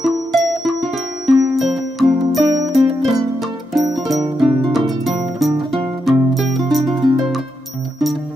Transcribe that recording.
(no speech)